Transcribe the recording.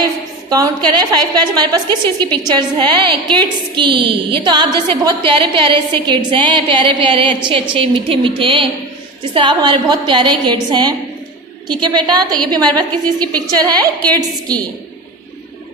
Count करें 5 पे आज हमारे पास किस चीज़ की पिक्चर्स है? किड्स की। ये तो आप जैसे बहुत प्यारे प्यारे से किड्स हैं, प्यारे प्यारे, अच्छे अच्छे, मीठे मीठे, जिस तरह आप हमारे बहुत प्यारे किड्स हैं। ठीक है बेटा, तो ये भी हमारे पास किस चीज़ की पिक्चर है? किड्स की।